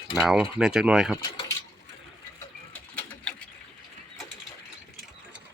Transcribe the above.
หนาวแน่จักหน่อยครับ